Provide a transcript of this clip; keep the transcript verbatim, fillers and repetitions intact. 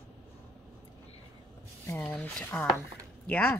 And, um, yeah.